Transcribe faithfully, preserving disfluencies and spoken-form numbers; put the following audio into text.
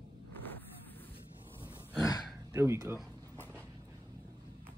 There we go.